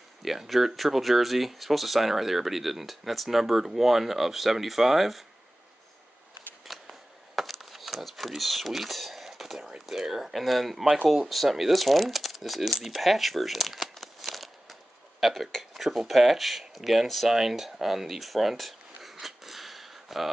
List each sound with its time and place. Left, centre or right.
0.2 s speech: centre
6.7 s a sound: centre
9.8 s speech: centre